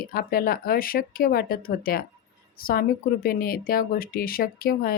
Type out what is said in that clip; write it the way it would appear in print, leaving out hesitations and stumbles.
आपल्याला अशक्य वाटत होत्या, स्वामी कृपेने त्या गोष्टी शक्य व्हायला.